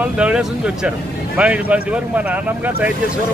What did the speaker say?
వాళ్ళు ధవళేశ్వరం నుంచి వచ్చారు. మా ఇదివరకు మా నాన్నమ్మ గారు తయారు చేసేవారు.